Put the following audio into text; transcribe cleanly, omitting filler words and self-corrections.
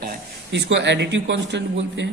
है, इसको additive constant बोलते हैं।